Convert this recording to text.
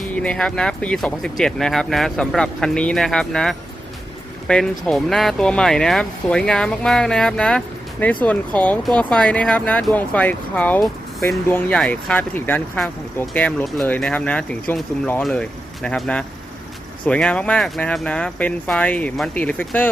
นะครับนะปี 2017 นะครับนะสำหรับคันนี้นะครับนะ เป็นโฉมหน้าตัวใหม่นะครับ สวยงามมากๆนะครับนะ ในส่วนของตัวไฟนะครับนะ ดวงไฟเขาเป็นดวงใหญ่คาดไปถึงด้านข้างของตัวแก้มรถเลยนะครับนะ ถึงช่วงซุ้มล้อเลยนะครับนะ สวยงามมากๆนะครับนะ เป็นไฟ multi-reflector.